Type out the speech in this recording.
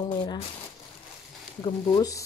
Merah gembus.